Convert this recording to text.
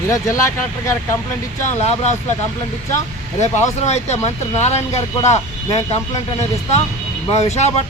ఈరోజు జిల్లా కలెక్టర్ గారికి కంప్లైంట్ ఇచ్చాం, లేబర్ ఆఫీస్లో కంప్లైంట్ ఇచ్చాం. రేపు అవసరమైతే మంత్రి నారాయణ గారికి కూడా మేము కంప్లైంట్ అనేది ఇస్తాం. మా విశాఖపట్నం.